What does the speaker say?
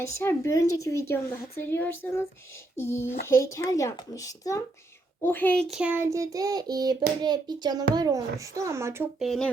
Arkadaşlar, bir önceki videomda hatırlıyorsanız heykel yapmıştım. O heykelde de böyle bir canavar olmuştu ama çok beğenemedim.